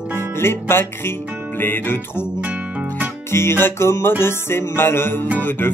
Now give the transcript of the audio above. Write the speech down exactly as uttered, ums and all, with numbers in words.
Les bas criblés de trous qui raccommodent ses malheurs de.